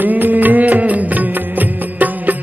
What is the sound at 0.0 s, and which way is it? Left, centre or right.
Music, right.